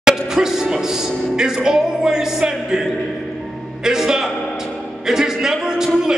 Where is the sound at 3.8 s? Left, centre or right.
Centre.